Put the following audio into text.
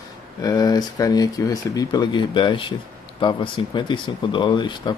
Esse carinha aqui eu recebi pela GearBest, tava 55 dólares, está